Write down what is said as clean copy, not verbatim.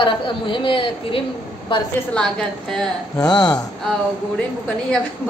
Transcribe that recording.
मुँह में क्रीम बरसे से लागत है। हाँ। और गोड़े में बुकनी है।